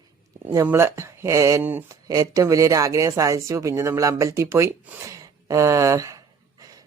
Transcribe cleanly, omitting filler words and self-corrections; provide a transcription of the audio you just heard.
നമ്മൾ ഏറ്റവും വലിയൊരു ആഗ്രഹം സാധിച്ചു. പിന്നെ നമ്മൾ അമ്പലത്തിൽ പോയി.